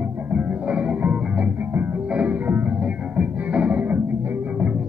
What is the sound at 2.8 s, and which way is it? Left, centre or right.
Music, right.